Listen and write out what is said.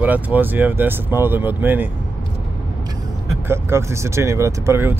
Brat vozi F10, malo da me odmeni. Kako ti se čini, brate, prvi utisak?